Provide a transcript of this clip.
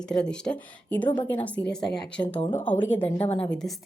ಹೇಳ್ತಿರೋದಿಷ್ಟೇ, ಇದ್ರ ಬಗ್ಗೆ ನಾವು ಸೀರಿಯಸ್ ಆಗಿ ಆ್ಯಕ್ಷನ್ ತೊಗೊಂಡು ಅವರಿಗೆ ದಂಡವನ್ನು ವಿಧಿಸ್ತೀವಿ.